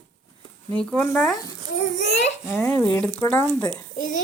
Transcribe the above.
నీకు ఉందా? వీడికి కూడా ఉంది.